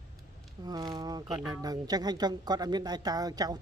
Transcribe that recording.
អគាត់នៅដឹងអញ្ចឹងហើយចង់គាត់អត់មានដែរតើចៅ។